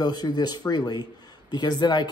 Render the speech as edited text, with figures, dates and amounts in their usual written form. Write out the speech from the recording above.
Go through this freely, because then I